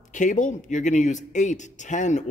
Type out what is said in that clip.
Cable, you're gonna use 8, 10,